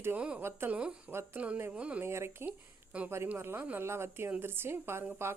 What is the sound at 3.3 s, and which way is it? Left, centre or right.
Speech, right.